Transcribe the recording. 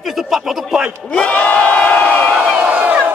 Fiz o papel do pai.